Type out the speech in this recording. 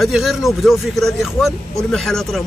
هذه غير نبداو فكرة الاخوان، والمحلات راه.